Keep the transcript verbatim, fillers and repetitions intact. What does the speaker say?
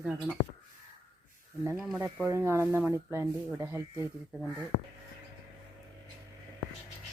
നടണം. പിന്നെ നമ്മുടെ എപ്പോഴും കാണുന്ന മണി പ്ലാന്റ് ഇവിടെ ഹെൽത്തി ആയിട്ടിരിക്കുന്നുണ്ട്.